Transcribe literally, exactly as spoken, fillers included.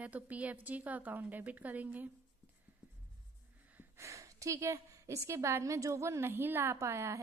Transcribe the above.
तो P F G का account debit करेंगे, ठीक है। इसके बाद में जो वो नहीं ला पाया है।